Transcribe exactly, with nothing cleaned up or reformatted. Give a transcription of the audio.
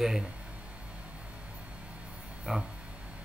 này. Rồi.